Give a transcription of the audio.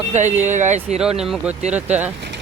ಹೋಗ್ತಾ ಇದೀವಿ ಗಾಯ್ಸ್. ಇರೋ ನಿಮ್ಗೆ ಗೊತ್ತಿರುತ್ತೆ.